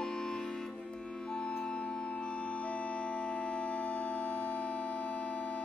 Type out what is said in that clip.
(no speech)